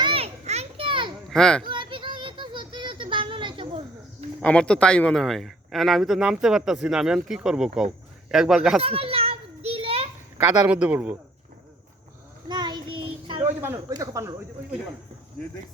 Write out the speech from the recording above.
Uncle. হ্যাঁ। তোমার পিছনে কিন্তু সত্যি সত্যি বানর এসে পড়বো। আমার তো তাই মনে হয়। এখন আমি তো নামতে পারতাছি না, আমি এখন কি করবো কও? একবার গাছ লাফ দিলে কাদার মধ্যে পড়বো। না, এই যে ওই যে বানর, ওই দেখো বানর, ওই যে বানর।